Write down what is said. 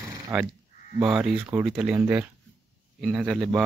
اج باہر اس گھوڑی تلے اندر، انہاں تلے باہر۔